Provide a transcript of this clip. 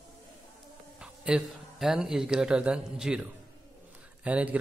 If n is greater than 0, n is